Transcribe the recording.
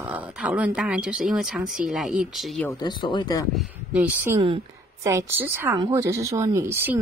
讨论，当然就是因为长期以来一直有的所谓的女性在职场，或者是说女性。